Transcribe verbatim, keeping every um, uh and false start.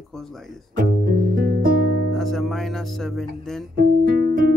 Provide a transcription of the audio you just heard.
Chords like this. That's a minor seven, then.